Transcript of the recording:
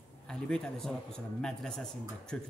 Əhl-i Beyt əleyhissalatu vesselam mədrəsəsində.